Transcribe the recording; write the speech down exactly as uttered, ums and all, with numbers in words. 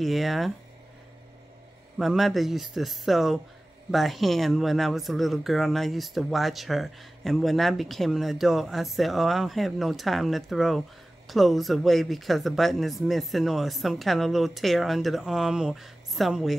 Yeah. My mother used to sew by hand when I was a little girl, and I used to watch her. And when I became an adult, I said, oh, I don't have no time to throw clothes away because a button is missing or some kind of little tear under the arm or somewhere.